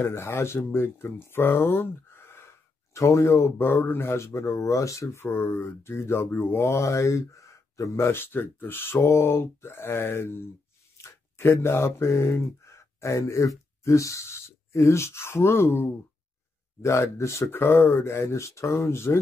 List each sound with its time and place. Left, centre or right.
0.0 s speech: left